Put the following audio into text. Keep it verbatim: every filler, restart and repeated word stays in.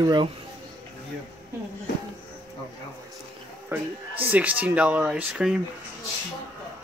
Zero. Yeah. Oh, sixteen dollar ice cream.